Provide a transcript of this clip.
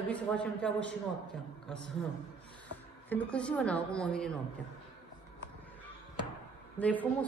Trebuie să facem treabă și noaptea, ca să... Pentru că ziua, na, acum vine noaptea. Dar e frumos.